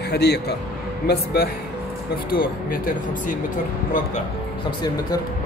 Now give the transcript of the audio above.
حديقة، مسبح مفتوح 250 متر مربع، 50 متر.